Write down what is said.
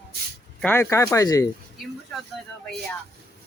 काय काय पाहिजे? लिंबू शोधतोय तो भैया.